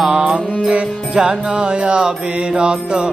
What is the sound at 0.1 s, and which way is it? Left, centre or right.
Music, right.